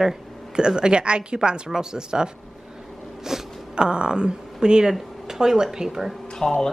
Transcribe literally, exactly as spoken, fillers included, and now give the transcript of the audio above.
'Cause again, I had coupons for most of the stuff. Um, we needed toilet paper. Toilet.